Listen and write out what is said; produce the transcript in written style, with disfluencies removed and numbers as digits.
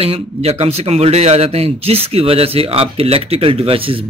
हैं या कम से कम वोल्टेज आ जाते हैं, जिसकी वजह से आपके इलेक्ट्रिकल डिवाइसेस।